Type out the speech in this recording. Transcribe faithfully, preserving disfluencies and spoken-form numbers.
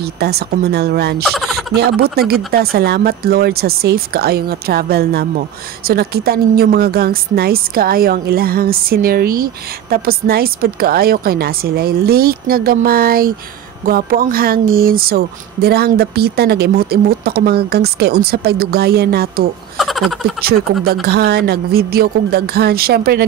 Sa Communal Ranch. Niabot na gyud ta, salamat Lord sa safe kaayo nga travel namo. So nakita ninyo mga gangs, nice kaayo ang ilahang scenery. Tapos nice pud kaayo kay naa sila lake nga gamay. Gwapo ang hangin. So dirahang dapita nag-emote-emote na ko mga gangs kay unsa pay dugayan nato. Nagpicture kog daghan, nagvideo kog daghan. Syempre.